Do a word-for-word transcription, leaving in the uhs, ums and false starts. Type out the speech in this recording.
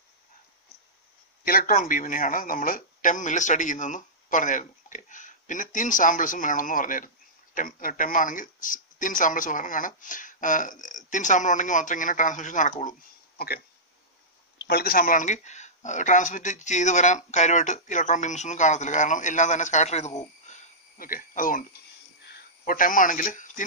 Electron ബീമിനെയാണ് നമ്മൾ ടെമ്മിൽ study ചെയ്യുന്നതെന്ന് പറഞ്ഞായിരുന്നു. ഓക്കെ, പിന്നെ തിൻ സാമ്പിൾസും വേണമെന്ന് പറഞ്ഞായിരുന്നു. ടെം ടെം ആണെങ്കിൽ തിൻ സാമ്പിൾസ് വേണം, കാരണം തിൻ സാമ്പിൾ ഉണ്ടെങ്കിൽ മാത്രമേ ഇങ്ങനെ ട്രാൻസ്മിഷൻ നടക്കുകയുള്ളൂ. Okay, bulk sample ആണെങ്കിൽ ട്രാൻസ്മിറ്റ് ചെയ്ത് വരാൻ കാര്യമായിട്ട് ഇലക്ട്രോൺ ബീംസ് ഒന്നും കാണത്തില്ല, കാരണം എല്ലാം തന്നെ സ്കാറ്റർ ചെയ്ത് പോകും. ഓക്കെ, അതുകൊണ്ട് അപ്പോൾ ടെം ആണെങ്കിൽ തിൻ.